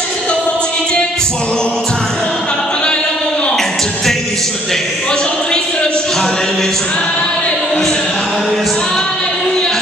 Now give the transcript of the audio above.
Cette opportunité for a long time. Pendant un long moment. And today is your day. Aujourd'hui, c'est le jour. Hallelujah, somebody. I said, hallelujah, somebody. Alléluia.